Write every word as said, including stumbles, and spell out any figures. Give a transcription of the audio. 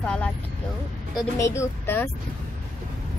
Falar aqui, eu tô no meio do trânsito.